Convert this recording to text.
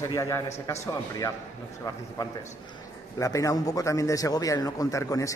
Sería ya en ese caso ampliar los participantes. La pena un poco también de Segovia el no contar con ese.